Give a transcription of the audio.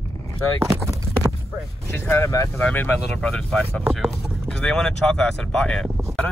Like, she's kind of mad because I made my little brothers buy some too. Because they wanted chocolate, I said buy it. I don't.